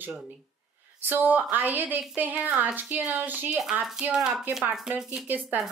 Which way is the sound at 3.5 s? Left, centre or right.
Centre.